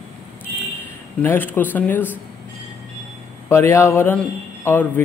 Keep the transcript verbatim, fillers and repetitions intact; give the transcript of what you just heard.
Next question is, पर्यावरण और।